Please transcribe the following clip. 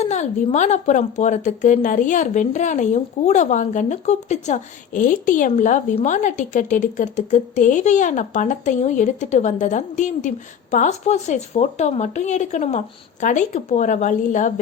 நாள் விமானபுரம் போறதுக்கு நரியார் வென்றானையும் கூட வாங்கன்னு கூப்பிட்டுச்சான். ஏடிஎம்ல விமான டிக்கெட் எடுக்கிறதுக்கு தேவையான பணத்தையும் எடுத்துட்டு வந்ததான் theme theme. Passport size photo மட்டும் எடுக்கணுமா. கடைக்கு போற வழியில.